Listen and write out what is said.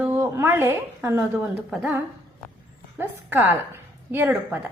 ಮಳೆ ಅನ್ನೋದು ಒಂದು ಪದ ಪ್ಲಸ್ ಕಾಲ ಎರಡು ಪದ.